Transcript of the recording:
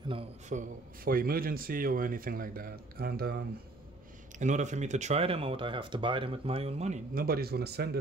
You know, for emergency or anything like that. And in order for me to try them out, I have to buy them with my own money. Nobody's going to send this.